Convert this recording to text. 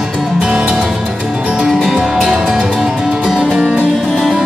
(no speech)